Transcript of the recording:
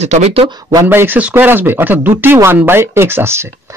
তবেই তো 1 by x square আসবে, অর্থাৎ দুটি 1 বাই এক্স আসছে।